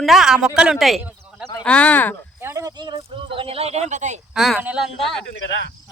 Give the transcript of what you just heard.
ఆ మొక్కలు ఉంటాయి. ఏమంటే తీగలు ఇప్పుడు ఒక నెల అయితేనే పోతాయి. ఒక నెల అంతా.